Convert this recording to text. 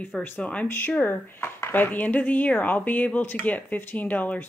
31st. So I'm sure by the end of the year, I'll be able to get $15.